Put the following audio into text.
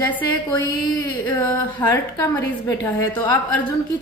जैसे कोई हार्ट का मरीज बैठा है तो आप अर्जुन की